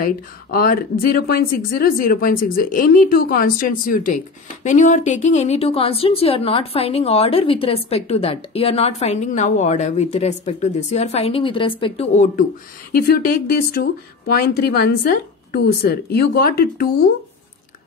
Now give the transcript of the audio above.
Right? Or 0.60, 0.60, any two constants you take. When you are taking any two constants, you are not finding order with respect to that. You are not finding now order with respect to this. You are finding with respect to O2. If you take these two, 0.31 sir, 2 sir, you got 2.